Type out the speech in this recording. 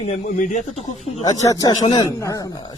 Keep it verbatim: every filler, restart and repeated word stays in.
মিডিয়াতে তো খুব সুন্দর। আচ্ছা আচ্ছা শোনেন।